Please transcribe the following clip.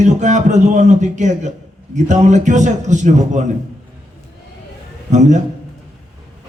બીજું કઈ આપણે જોવાનું નથી કે ગીતામાં લખ્યું છે કૃષ્ણ ભગવાને, સમજ્યા?